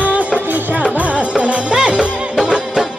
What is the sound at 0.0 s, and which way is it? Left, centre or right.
Music, right.